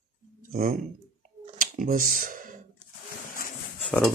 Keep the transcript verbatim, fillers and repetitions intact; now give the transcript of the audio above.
تمام. بس فرب.